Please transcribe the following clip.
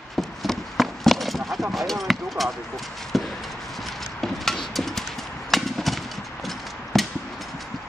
Da hat doch einer mein Joker geguckt.